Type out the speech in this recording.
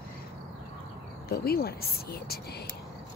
But we want to see it today.